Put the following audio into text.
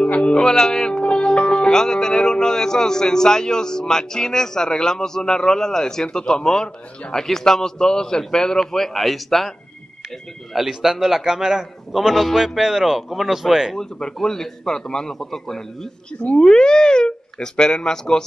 ¿Cómo la ven? Acabamos de tener uno de esos ensayos machines. Arreglamos una rola, la de Siento tu Amor. Aquí estamos todos. El Pedro fue, ahí está, alistando la cámara. ¿Cómo nos fue, Pedro? ¿Cómo nos fue? Cool, super cool. Listos para tomar una foto con el Luis. Esperen más cosas.